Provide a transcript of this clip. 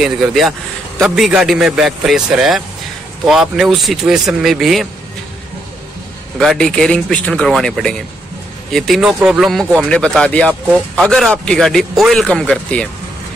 Change कर दिया, तब भी गाड़ी में बैक प्रेशर है, तो आपने उस सिचुएशन में भी गाड़ी के रिंग पिस्टन करवाने पड़ेंगे। ये तीनों प्रॉब्लम को हमने बता दिया आपको। अगर आपकी गाड़ी ऑयल कम करती है,